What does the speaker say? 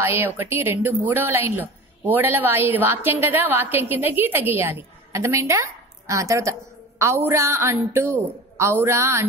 వాయే 1 2 మూడవ లైన్ లో ఓడల వాయే, ఇది వాక్యం కదా, వాక్యం కింద గీత గీయాలి. అర్థమైందా? తర్వాత ఔరా అంటూ, ఔరా.